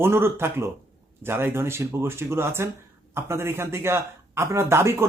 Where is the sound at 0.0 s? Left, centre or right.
Right.